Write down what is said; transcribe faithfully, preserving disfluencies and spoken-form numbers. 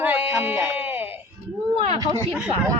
คำใหญ่ มั่วเขากินสาหร่าย